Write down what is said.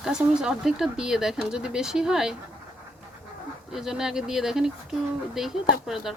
কাঁচামরিচ অর্ধেকটা দিয়ে দেখেন, যদি বেশি হয় এই জন্য আগে দিয়ে দেখেন, একটু দেখে তারপরে দরকার।